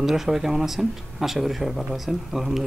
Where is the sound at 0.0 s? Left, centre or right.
Centre.